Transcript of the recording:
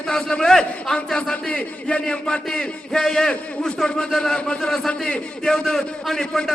असल्यामुळे आमच्यासाठी NM Patil हे एक ऊसतोड मजुरासाठी देवदूत आणि.